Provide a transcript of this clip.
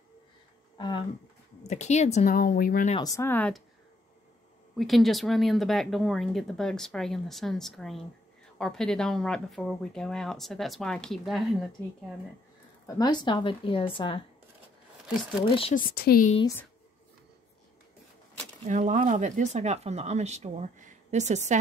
The kids and all, we run outside, we can just run in the back door and get the bug spray and the sunscreen, or put it on right before we go out. So that's why I keep that in the tea cabinet. But most of it is just delicious teas. And a lot of it, this I got from the Amish store. This is